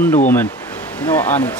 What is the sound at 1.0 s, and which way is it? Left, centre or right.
Speech, centre.